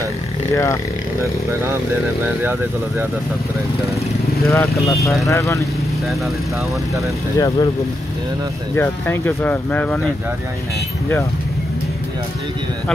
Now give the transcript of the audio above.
جی ہاں۔ انہیں کوں پیغام ݙیندے پئے، زیادہ کولوں زیادہ سبسکرائب کرن۔ جزاک اللہ سر، مہربانی۔ چینل تعاون کرن۔ جی ہاں، بالکل۔ ہے نا سئیں؟ جی ہاں، thank you sir, مہربانی۔ جاری آئی نے۔ جی ہاں۔ جی ہاں، ٹھیک ہے۔